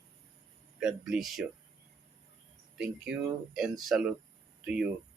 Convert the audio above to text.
God bless you. Thank you and salute to you.